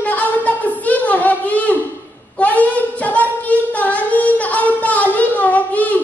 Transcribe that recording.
न अब तकसीम होगी, कोई जबर की कहानी न अब तालीम होगी।